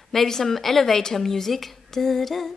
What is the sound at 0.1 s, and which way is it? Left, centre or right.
Speech, centre.